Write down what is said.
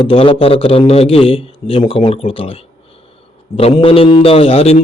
ದ್ವಾರಪಾಲಕರನ್ನಾಗಿ ನೇಮಕ ಮಾಡಿಕೊಳ್ತಾಳೆ. ಬ್ರಹ್ಮನಿಂದ ಯಾರಿಂದ.